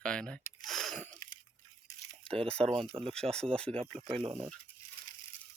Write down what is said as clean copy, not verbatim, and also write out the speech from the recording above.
काय नाही. तर सर्वांचं लक्ष असंच असू दे आपल्या पैलवानावर.